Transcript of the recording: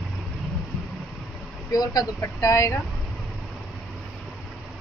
Pure का दुपट्टा आएगा।